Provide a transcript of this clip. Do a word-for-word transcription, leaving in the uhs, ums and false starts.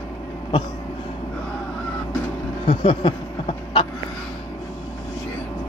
Shit.